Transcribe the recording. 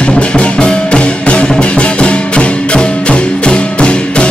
(no speech)